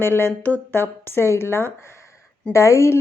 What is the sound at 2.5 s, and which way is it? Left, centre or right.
Speech, left.